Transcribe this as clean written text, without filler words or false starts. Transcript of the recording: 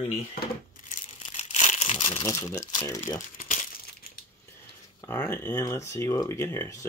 I'm not gonna mess with it. There we go. Alright, and let's see what we get here. So